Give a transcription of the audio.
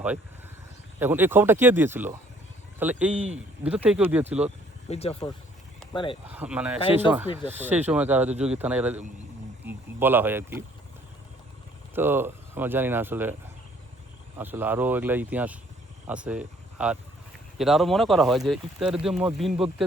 হয়। এখন এই খবরটা কে দিয়েছিল? তাহলে এই ভিতর থেকে কেউ দিয়েছিল? মীরজাফর, মানে মানে সেই সময়, সেই সময়কার হয়তো যোগী থানা এরা বলা হয় আর কি। তো আমরা জানি না আসলে, আসলে আরও এগুলা ইতিহাস আছে। আর এটা আরও মনে করা হয় যে ইখতিয়ারউদ্দিন বিন বখতিয়ার।